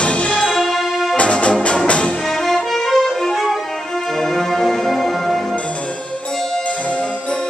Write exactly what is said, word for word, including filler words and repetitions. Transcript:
(no speech)